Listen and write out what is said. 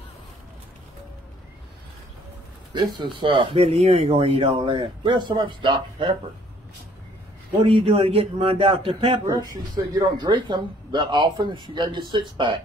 This is, Billy, you ain't gonna eat all that. Well, some of it's Dr. Pepper. What are you doing getting my Dr. Pepper? Well, she said you don't drink them that often, and she gave you a six-pack.